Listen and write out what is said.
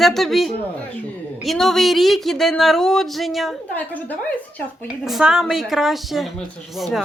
Це тобі і Новий рік, і день народження. Ну, да, я кажу, давай зараз поїдемо. Саме краще Ми це ж в свято.